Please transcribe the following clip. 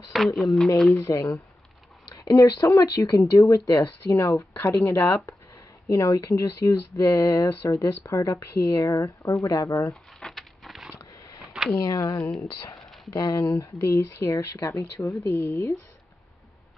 Absolutely amazing. And there's so much you can do with this, you know, cutting it up. You know, you can just use this or this part up here or whatever. And then these here, she got me two of these.